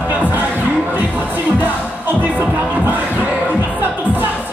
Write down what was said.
힙합 치고 나 어디서 감히 네가 싹.